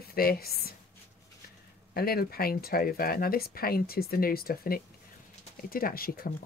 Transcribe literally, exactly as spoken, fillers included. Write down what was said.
This a little paint over. Now this paint is the new stuff, and it, it did actually come